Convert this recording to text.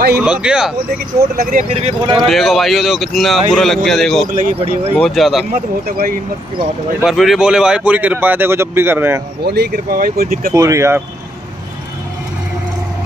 भग गया। बोले की चोट लग रही है फिर भी बोला। देखो भाई देखो कितना बुरा लग गया, देखो चोट लगी पड़ी भाई बहुत ज्यादा। हिम्मत बहुत है भाई, हिम्मत की बात है भाई। पर फिर भी बोले भाई पूरी कृपा है, देखो जब भी कर रहे हैं बोले कृपा भाई, कोई दिक्कत पूरी यार।